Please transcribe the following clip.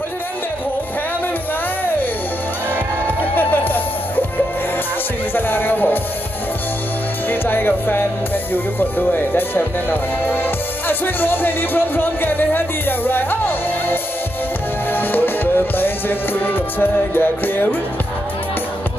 เพราะฉะนั้นเด็กหงส์แพ้ไม่เป็นไร ชินซะแล้วนะครับผม ดีใจกับแฟนแมนยูทุกคนด้วยได้แชมป์แน่นอน อ่ะช่วยร้องเพลงนี้พร้อมๆกันนะฮะดีอย่างไรเอ้า กดเบอร์ไปจะคุยกับเธออยากเคลียร์